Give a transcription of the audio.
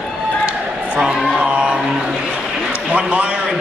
From Ron Meyer and